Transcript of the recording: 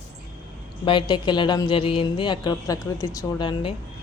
బయటకు వెళ్ళడం జరిగింది. అక్కడ ప్రకృతి చూడండి.